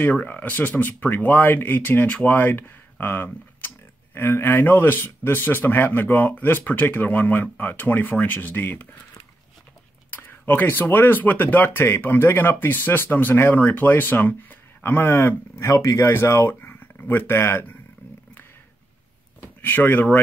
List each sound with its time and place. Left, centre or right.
0.0 s speech: left
10.1 s speech: left
15.6 s speech: left
16.1 s speech: left
17.1 s speech: left
19.4 s speech: left